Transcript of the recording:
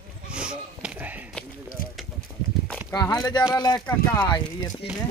कहाँ ले जा रहल है काका ये अथी में?